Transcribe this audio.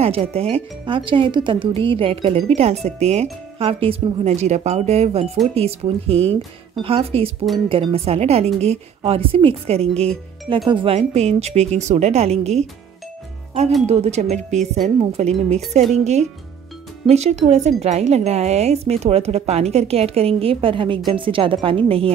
आ जाता है। आप चाहें तो तंदूरी रेड कलर भी डाल सकते हैं। हाफ टी स्पून भुना जीरा पाउडर, 1/4 टीस्पून हींग, हाफ टी स्पून गरम मसाला डालेंगे और इसे मिक्स करेंगे। लगभग 1 pinch baking soda डालेंगे। अब हम 2-2 चम्मच बेसन मूंगफली में मिक्स करेंगे। मिक्सचर थोड़ा सा ड्राई लग रहा है, इसमें थोड़ा थोड़ा पानी करके ऐड करेंगे, पर हम एकदम से ज़्यादा पानी नहीं।